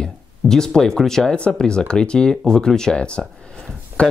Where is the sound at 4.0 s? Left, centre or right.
Centre.